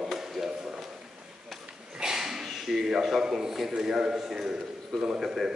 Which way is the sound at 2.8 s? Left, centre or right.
Centre.